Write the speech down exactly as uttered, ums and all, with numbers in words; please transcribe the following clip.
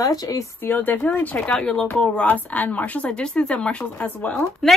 Such a steal. Definitely check out your local Ross and Marshalls. I did see these at Marshalls as well. Next.